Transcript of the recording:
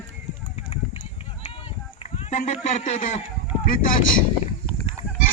तंबूत परतोय तो प्रीताज.